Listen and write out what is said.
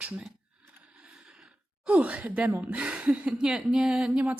Uff, demon. Nie, nie, nie ma.